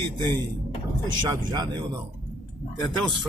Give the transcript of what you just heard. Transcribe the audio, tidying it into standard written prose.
Tem fechado já, né, ou não? Tem até uns